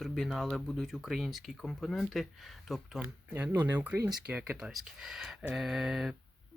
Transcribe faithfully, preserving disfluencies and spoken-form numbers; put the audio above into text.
Турбіна, але будуть українські компоненти, тобто, е, ну, не українські, а китайські. Е,